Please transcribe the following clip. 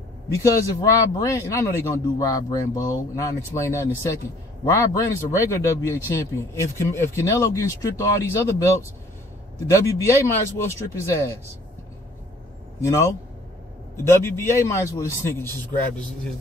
Because if Rob Brant, and I know they're going to do Rob Brant Bowl, and I'll explain that in a second. Rob Brant is the regular WBA champion. If Canelo getting stripped of all these other belts, the WBA might as well strip his ass. You know? The WBA might as well, this nigga just grabbed his